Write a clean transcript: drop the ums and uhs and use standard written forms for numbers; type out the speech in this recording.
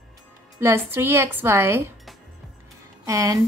plus 3xy and